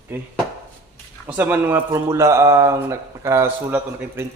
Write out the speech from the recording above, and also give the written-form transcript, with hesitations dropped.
Okay. Unsa man mga formula ang nakasulat o naka-imprint?